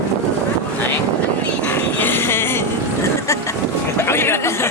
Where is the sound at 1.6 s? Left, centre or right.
Left.